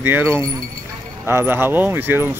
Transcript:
Vinieron a Dajabón, hicieron